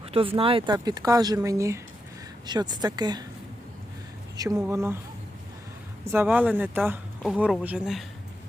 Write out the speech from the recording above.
Хто знає та підкаже мені, що це таке, чому воно завалене та огорожене.